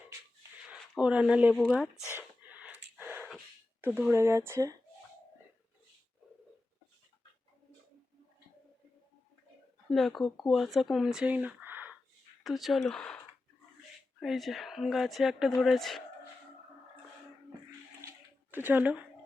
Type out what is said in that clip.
ওরানা লেবু গাছ তো ধরে গেছে। দেখো কুয়াশা কমছেই না। তো চলো, এই যে গাছে একটা ধরেছে। তো চলো।